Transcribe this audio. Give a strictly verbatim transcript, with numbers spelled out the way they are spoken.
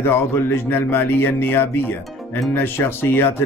عضو اللجنة المالية النيابية أن الشخصيات.